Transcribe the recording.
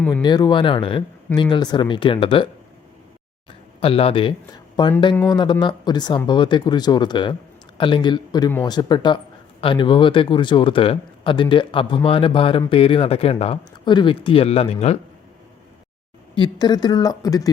മുന്നേറുവാനാണ് നിങ്ങൾ ശ്രമിക്കേണ്ടത്. അല്ലാതെ പണ്ടെങ്ങോ നടന്ന ഒരു സംഭവത്തെക്കുറിച്ചോർത്ത് അല്ലെങ്കിൽ ഒരു മോശപ്പെട്ട അനുഭവത്തെക്കുറിച്ചോർത്ത് അതിന്റെ അപമാനഭാരം പേറി നടക്കേണ്ട ഒരു വ്യക്തിയല്ല നിങ്ങൾ. ഇത്തരത്തിലുള്ള ഒരു